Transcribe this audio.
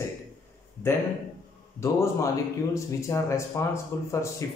Then those molecules which are responsible for